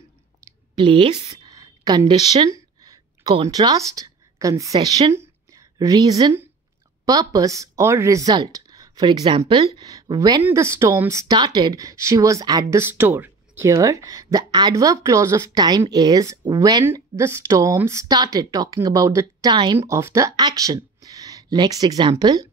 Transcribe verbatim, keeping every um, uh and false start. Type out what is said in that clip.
Place, condition, contrast, concession, reason, purpose or result. For example, when the storm started, she was at the store. Here, the adverb clause of time is when the storm started, talking about the time of the action. Next example.